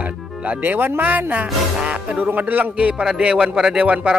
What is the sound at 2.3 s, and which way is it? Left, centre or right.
A man's voice, right.